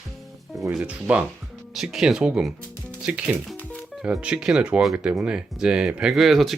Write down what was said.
그리고 이제 주방, 치킨, 소금, 치킨. 제가 치킨을 좋아하기 때문에 이제 배그에서.